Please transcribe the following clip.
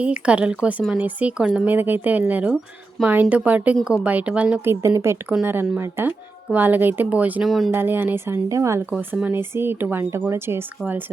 కర్రల కోసం అనేసి కొండ మీదకైతే వెళ్ళారు. మా ఆయనతో పాటు ఇంకో బయట వాళ్ళని ఒక ఇద్దరిని పెట్టుకున్నారనమాట. వాళ్ళకైతే భోజనం వండాలి అనేసి అంటే వాళ్ళ కోసం అనేసి ఇటు వంట కూడా చేసుకోవాల్సి.